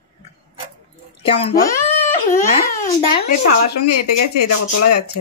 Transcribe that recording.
কেমন বল? হ্যাঁ, এই থালার সঙ্গে এঁটে গেছে, এই দেখো তোলা যাচ্ছে।